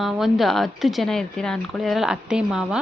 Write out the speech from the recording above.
ಒಂದು 10 ಜನ ಇರ್ತೀರ ಅಂದ್ಕೊಳ್ಳಿ, ಅದರಲ್ಲಿ ಅತ್ತೆ ಮಾವ.